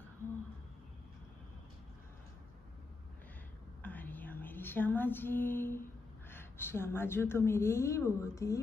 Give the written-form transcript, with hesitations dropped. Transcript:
और ये मेरी श्यामा जी, श्यामा जी तो मेरी बहुत ही।